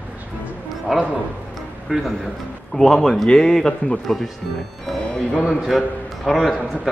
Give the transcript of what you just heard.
알아서 흘리던데요. 뭐 한번 예 같은 거 들어주실 수 있나요? 이거는 제가 발언에 잠색.